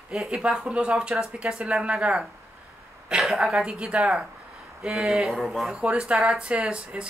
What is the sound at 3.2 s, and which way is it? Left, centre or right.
Speech, centre.